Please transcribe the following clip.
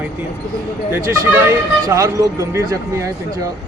माहिती आहे. त्याच्याशिवाय चार लोक गंभीर जखमी आहेत. त्यांच्या.